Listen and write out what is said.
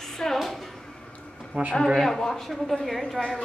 So, Washer and dryer. Yeah, washer will go here, dryer.